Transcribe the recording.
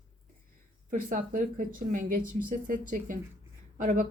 Fırsatları kaçırmayın. Geçmişe set çekin. Araba.